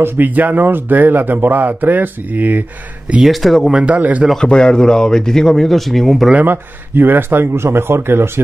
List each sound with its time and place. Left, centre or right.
0.0 s speech: right
3.3 s speech: centre
3.7 s speech: right
4.4 s speech: centre
6.4 s speech: right